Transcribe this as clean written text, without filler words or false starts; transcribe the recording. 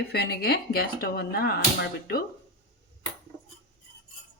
ಫ್ಯಾನಿಗೆ gas ಸ್ಟವನ್ನು on ಮಾಡಿಬಿಟ್ಟು.